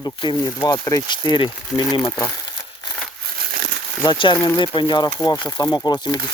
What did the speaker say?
Продуктивні 2, 3, 4 мм. За червень-липень я рахував, що там около 70.